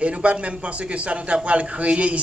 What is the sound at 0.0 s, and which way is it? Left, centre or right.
A man's voice, right.